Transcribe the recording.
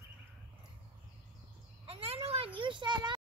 Another one you set up.